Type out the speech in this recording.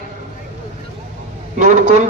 ನೋಡಿಕೊಂಡು.